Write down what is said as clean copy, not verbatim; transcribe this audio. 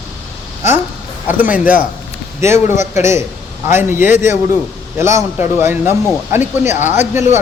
అర్థమైందా? దేవుడు ఒక్కడే, ఆయన ఏ దేవుడు, ఎలా ఉంటాడు, ఆయన నమ్ము అని కొన్ని ఆజ్ఞలు.